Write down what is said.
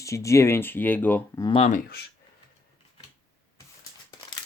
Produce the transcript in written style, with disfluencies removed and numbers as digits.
39, jego mamy już.